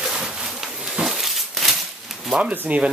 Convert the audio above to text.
Mom doesn't even